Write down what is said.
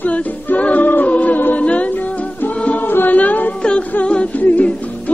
تبسمنا لنا فلا تخافي.